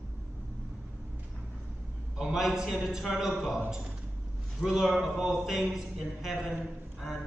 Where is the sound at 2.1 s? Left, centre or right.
Centre.